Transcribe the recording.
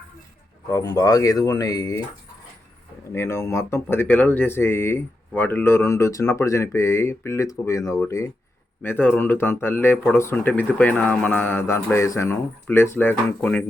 పాపం బాగా ఎదుగున్నాయి. నేను మొత్తం 10 పిల్లలు చేసేయి. వాటిల్లో 2 చిన్నప్పుడు చనిపోయాయి, పిల్లి ఎత్తుకుపోయింది ఒకటి. మిగతా 2 తన తల్లే పొడుస్తుంటే మిద్ది పైన మన దాంట్లో వేసాను. ప్లేస్ లేక కొన్ని.